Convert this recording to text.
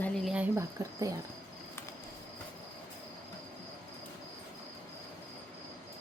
झालेली आहे भाकर तयार.